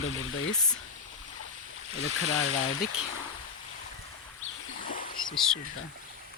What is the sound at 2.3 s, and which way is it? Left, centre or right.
Speech, left.